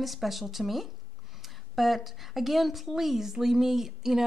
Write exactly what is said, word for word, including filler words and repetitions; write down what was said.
Of special to me. But again, please leave me, you know,